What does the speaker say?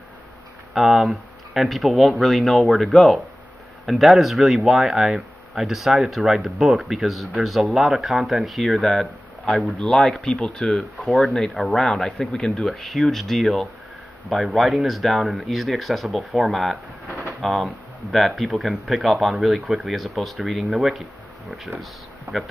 And people won't really know where to go. And that is really why I decided to write the book, because there's a lot of content here that I would like people to coordinate around. I think we can do a huge deal by writing this down in an easily accessible format that people can pick up on really quickly, as opposed to reading the wiki, which is got